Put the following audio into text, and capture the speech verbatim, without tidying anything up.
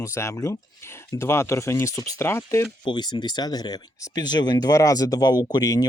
Землю. Два торфяні субстрати по вісімдесят гривень. З підживлень два рази давав укоріння.